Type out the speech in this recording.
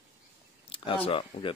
That's all right. We'll go.